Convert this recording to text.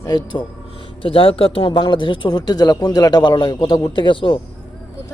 এই তো। তো যাই হোক, তোমার বাংলাদেশের 64 জেলা, কোন জেলাটা ভালো লাগে? কোথাও ঘুরতে গেছো?